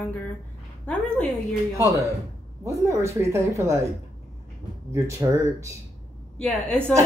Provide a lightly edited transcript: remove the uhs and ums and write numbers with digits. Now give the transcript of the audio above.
Younger. Not really a year younger. Hold up. Wasn't that retreat thing for like your church? Yeah, it's